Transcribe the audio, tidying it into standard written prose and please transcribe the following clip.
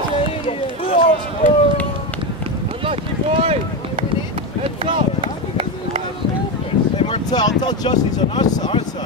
Unlucky boy! Heads up! Hey Martell, tell Justin he's on our side.